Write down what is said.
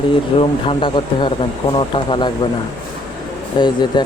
Room ঠান্ডা করতে পারবেন, কোনো টাকা লাগবে না। এই যে।